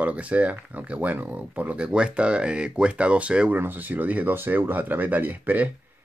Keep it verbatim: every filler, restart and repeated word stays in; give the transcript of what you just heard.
Lo que sea, aunque bueno, por lo que cuesta, eh, cuesta doce euros, no sé si lo dije, doce euros a través de AliExpress.